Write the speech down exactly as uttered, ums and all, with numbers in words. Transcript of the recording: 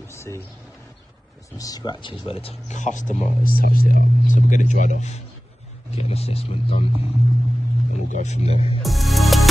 You'll see there's some scratches where the customer has touched it up. So we'll get it dried off, get an assessment done, and we'll go from there.